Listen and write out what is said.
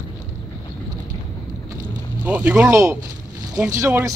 이걸로 공 찢어버리겠습니다.